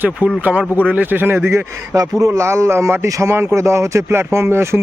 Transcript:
ফুল Kamarpukur rail স্টেশনে এদিকে পুরো লাল মাটি সমান করে দেওয়া হচ্ছে, প্ল্যাটফর্ম।